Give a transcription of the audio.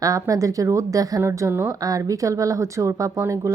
আপনাদেরকে রোদ দেখানোর জন্য। আর বিকালবেলা হচ্ছে ওর পাপা অনেকগুলো।